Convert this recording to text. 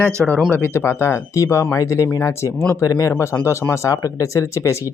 மீனாட்சியோட ரூமில் போய்த்து பார்த்தா தீபா, மைதிலி, மீனாட்சி 3 பேருமே ரொம்ப சந்தோஷமாக சாப்பிட்டுக்கிட்டு சிரித்து பேசிக்கிட்டு.